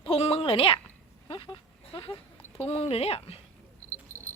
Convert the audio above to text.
พุงมึงเหรอเนี่ย พุงมึงเหรอเนี่ย